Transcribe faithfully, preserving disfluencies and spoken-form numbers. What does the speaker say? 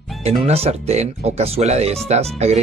En una sartén o cazuela de estas, agrega